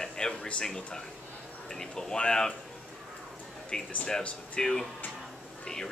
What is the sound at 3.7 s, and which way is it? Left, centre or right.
Speech, left.